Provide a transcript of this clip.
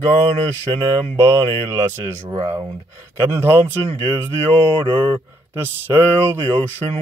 Garnishing and bonny lasses round. Captain Thompson gives the order to sail the ocean.